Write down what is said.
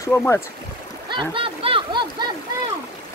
So much. Hein ?